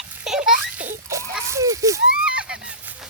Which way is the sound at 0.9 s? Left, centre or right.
Right.